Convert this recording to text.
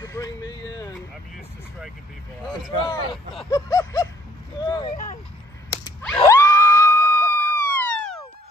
To bring me in. I'm used to striking people out. That's right.